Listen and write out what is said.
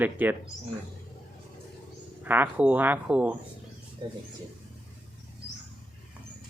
เลข 7 หาคู่ หาคู่ ได้เลข 7